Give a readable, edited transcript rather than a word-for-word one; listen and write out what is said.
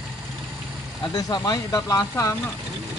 Ada saq maiq idap lasam no.